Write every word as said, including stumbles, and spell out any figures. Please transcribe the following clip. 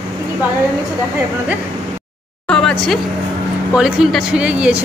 কী কী বাজার এনেছে দেখাই আপনাদের। সব আছে, পলিথিনটা ছিঁড়ে গিয়েছে।